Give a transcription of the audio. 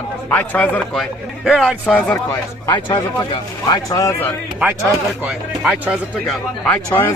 ভাই 6000 কয়, এ আর 6000 কয়, ভাই 6000 টাকা, ভাই 6000, ভাই 6000 কয়, ভাই 6000 টাকা, ভাই 6000।